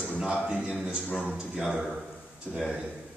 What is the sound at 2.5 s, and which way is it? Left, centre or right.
Speech, centre.